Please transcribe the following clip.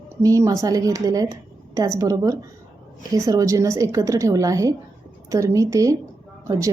मी मसाले घेतलेले आहेत, त्याचबरोबर हे सर्व जिन्नस एकत्र ठेवलं आहे. तर मी ते जे.